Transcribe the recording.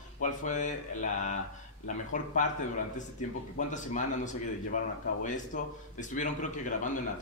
¿Cuál fue la mejor parte durante este tiempo? ¿Cuántas semanas, no sé, llevaron a cabo esto? Estuvieron, creo que grabando en